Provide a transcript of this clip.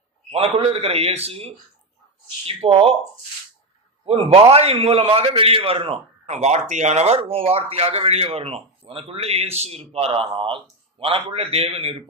உனக்குள்ள இருக்கிற இயேசு இப்போ உன் வாயின் மூலமாக வெளியே வரணும். வார்த்தையானவர் உன் வார்த்தையாக வெளியே வரணும். உனக்குள்ள இயேசு இருப்பாரானால் உனக்குள்ள தேவன் இருப்பார்.